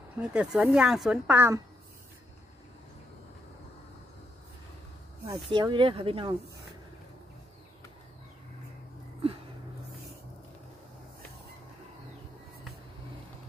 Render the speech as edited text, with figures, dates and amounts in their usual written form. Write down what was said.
มีแต่สวนยางสวนปาล์ม หวาดเสียวอยู่เด้อค่ะพี่น้อง